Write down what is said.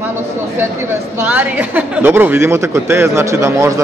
Malo su osetljive stvari. Dobro, vidimo te kod te, znači da možda.